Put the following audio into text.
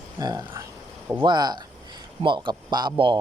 ผมว่า เหมาะกับปลาบ่อ